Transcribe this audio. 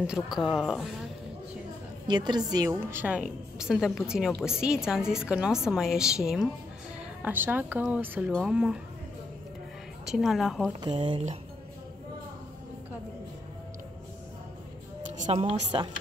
Pentru că e târziu și suntem puțin obosiți, am zis că nu o să mai ieșim, așa că o să luăm cina la hotel. Samosa.